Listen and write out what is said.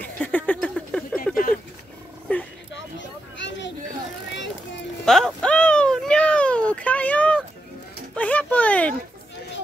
Put that down. Oh no, Kyle! What happened?